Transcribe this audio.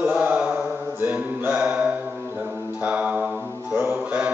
Lads in Maryland town throw.